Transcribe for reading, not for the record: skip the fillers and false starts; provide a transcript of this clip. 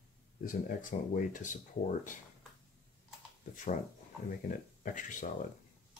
is an excellent way to support the front and making it extra solid.